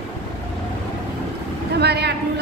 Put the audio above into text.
તમારે આટલું.